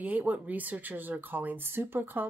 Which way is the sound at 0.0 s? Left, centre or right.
Right.